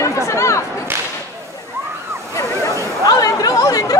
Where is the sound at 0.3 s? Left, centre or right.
Left.